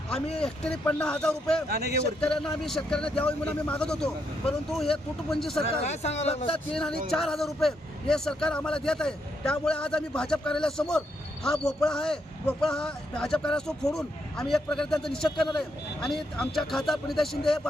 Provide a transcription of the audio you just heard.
आम्ही हेक्टरी 50,000 रुपये शेतकऱ्यांना द्यावे म्हणून आम्ही मागत होतो, परंतु हे तुटपुंजी सरकार फक्त 3 आणि 4 हजार रुपये हे सरकार आम्हाला देत आहे. त्यामुळे आज आम्ही भाजप कार्यालयासमोर हा भोपळा आहे, भोपळा हा भाजप कार्यालयासमोर फोडून आम्ही एक प्रकारे त्यांचा निषेध करणार आहे. आणि आमच्या खासदार प्रणिती शिंदे हे.